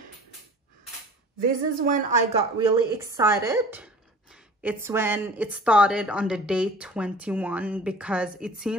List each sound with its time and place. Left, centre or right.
1.4 s a woman's voice: centre
2.7 s a woman's voice: centre